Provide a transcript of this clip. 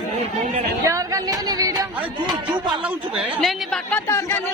ఎవరికన్నా నీ వీడియో. చూపు అలా ఉంచుమే. నేను నీ పక్క ఎవరికన్నా.